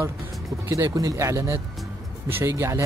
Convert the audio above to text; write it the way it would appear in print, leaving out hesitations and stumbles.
وبكده يكون الإعلانات مش هيجي عليها.